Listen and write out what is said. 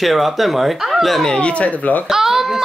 Cheer up, don't worry. Oh. Look, Mia, you take the vlog. Oh.